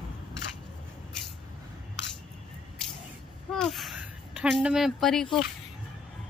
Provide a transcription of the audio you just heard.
ठंड में परी को।